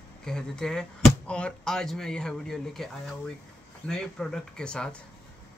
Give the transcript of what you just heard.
कह देते हैं। और आज मैं यह वीडियो लेके आया हूँ एक नए प्रोडक्ट के साथ।